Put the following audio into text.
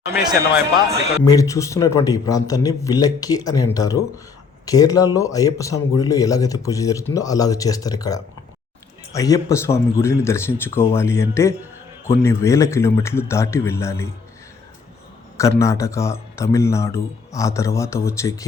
మీరు చూస్తున్నటువంటి ఈ ప్రాంతాన్ని విలక్కి అని అంటారు. కేరళలో అయ్యప్ప స్వామి గుడిలో ఎలాగైతే పూజ జరుగుతుందో అలాగ చేస్తారు ఇక్కడ. అయ్యప్ప స్వామి గుడిని దర్శించుకోవాలి అంటే కొన్ని వేల కిలోమీటర్లు దాటి వెళ్ళాలి. కర్ణాటక, తమిళనాడు, ఆ తర్వాత వచ్చే.